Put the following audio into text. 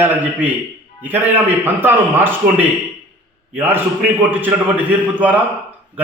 చెప్పి ఇకనైనా మీ పంతాను మార్చుకోండి. ఈనాడు సుప్రీంకోర్టు ఇచ్చినటువంటి తీర్పు ద్వారా.